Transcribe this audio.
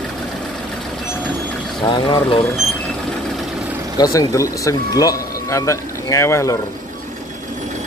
Sangar, lur. Ke sing delok ngantek ngeweh, lur.